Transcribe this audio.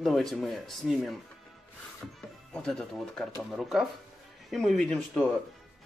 Давайте мы снимем вот этот вот картонный рукав. И мы видим, что